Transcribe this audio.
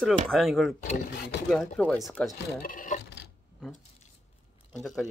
를 과연 이걸 이쁘게 할 필요가 있을까 싶네. 응? 언제까지?